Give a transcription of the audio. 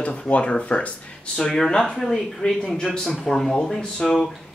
Of water first. So you're not really creating gypsum for molding, so